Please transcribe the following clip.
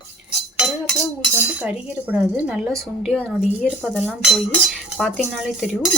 கருவேப்பிலை உங்களுக்கு வந்து கருகிடக்கூடாது. நல்லா சுண்டி அதனோட ஈரப்பதெல்லாம் போய் பார்த்தீங்கனாலே தெரியும்.